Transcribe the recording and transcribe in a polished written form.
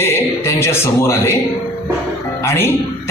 ते त्यांच्या समोर आले आणि.